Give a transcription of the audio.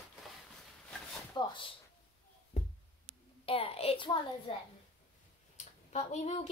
Boss. Yeah, it's one of them. But we will